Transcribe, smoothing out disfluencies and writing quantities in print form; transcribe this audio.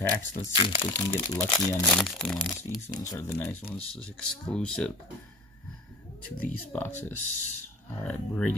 Packs. Let's see if we can get lucky on these ones. These ones are the nice ones. It's exclusive to these boxes. All right, Brady.